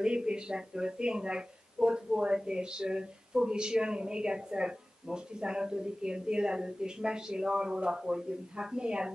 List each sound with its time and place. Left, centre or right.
0.0 s speech: right